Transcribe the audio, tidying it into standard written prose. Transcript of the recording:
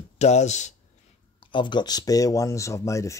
Does. I've got spare ones. I've made a few.